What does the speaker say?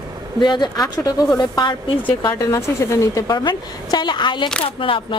2800 টাকা হলে per piece যে কার্টেন আছে সেটা নিতে পারবেন। চাইলে আইলেটটা আপনারা আপনার।